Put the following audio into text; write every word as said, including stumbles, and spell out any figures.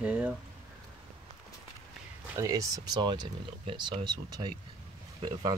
Here, and it is subsiding a little bit, so this will take a bit of